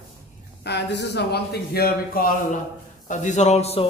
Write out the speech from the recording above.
And this is one thing here we call, these are also